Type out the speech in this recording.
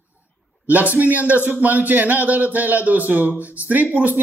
લક્ષ્મીની અંદર સુખ માન્યું છે એના આધારે થયેલા દોષો, સ્ત્રી પુરુષની.